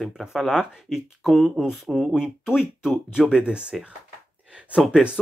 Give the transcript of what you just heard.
Tem para falar e com o intuito de obedecer. São pessoas.